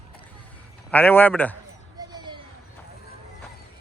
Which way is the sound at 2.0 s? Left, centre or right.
Centre.